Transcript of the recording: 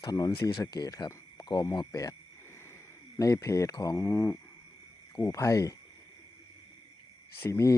ถนนศรีสะเกษครับกม8ในเพจของ กู้ภัย สิมี